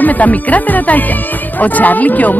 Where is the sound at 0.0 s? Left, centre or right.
Left.